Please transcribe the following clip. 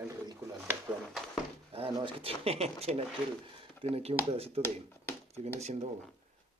En ridículo al Dark Venom. Ah, no, es que tiene aquí un pedacito de que viene siendo.